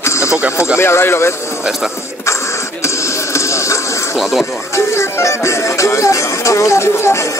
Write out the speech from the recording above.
Enfoca, enfoca. Mira, ahí lo ves. Ahí está. Toma, toma, toma.